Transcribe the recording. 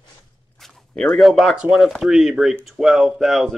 Here we go, box 1 of 3, break 12,000.